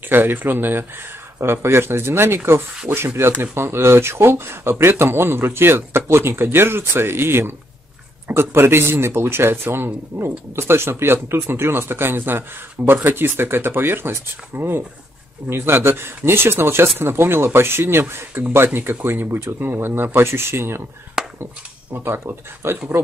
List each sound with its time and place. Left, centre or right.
0.1 s speech: right
21.9 s speech: right